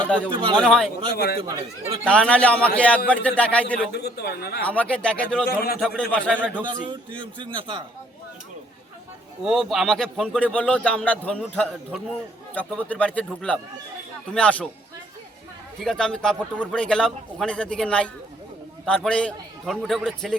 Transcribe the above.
মনে হয়। তা নাহলে আমাকে এক বাড়িতে দেখাই দিল, আমাকে দেখাই দিল ধর্ম ঠাকুরের বাসায় আমরা ঢুকছি। ও আমাকে ফোন করে বললো যে আমরা ধর্ম চক্রবর্তীর বাড়িতে ঢুকলাম, তুমি আসো। ঠিক আছে, আমি কাপড় টাপড় পরে গেলাম, ওখানে যেদিকে নাই। তারপরে ধর্ম ঠাকুরের ছেলে।